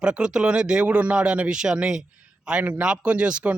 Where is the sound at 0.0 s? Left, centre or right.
Centre.